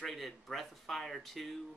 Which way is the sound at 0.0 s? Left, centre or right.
Centre.